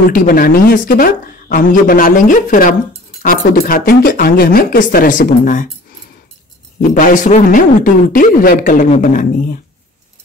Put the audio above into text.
उल्टी बनानी है। इसके बाद हम ये बना लेंगे, फिर अब आपको दिखाते हैं कि आगे हमें किस तरह से बुनना है। ये 22 रो हमें उल्टी उल्टी रेड कलर में बनानी है।